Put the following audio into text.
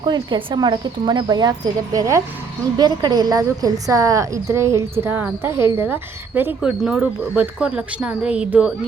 ಇಲ್ಲಿ ಕೆಲಸ ಮಾಡೋಕ್ಕೆ ತುಂಬಾ ಭಯ ಆಗ್ತಿದೆ, ಬೇರೆ ಬೇರೆ ಕಡೆ ಎಲ್ಲಾದರೂ ಕೆಲಸ ಇದ್ದರೆ ಹೇಳ್ತೀರಾ ಅಂತ ಹೇಳಿದಾಗ, ವೆರಿ ಗುಡ್, ನೋಡು, ಬದುಕೋರ ಲಕ್ಷಣ ಅಂದರೆ ಇದು.